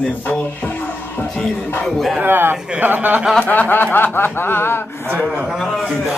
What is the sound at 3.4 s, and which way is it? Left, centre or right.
Speech, left.